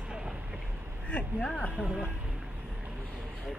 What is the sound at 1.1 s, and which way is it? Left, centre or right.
Speech, left.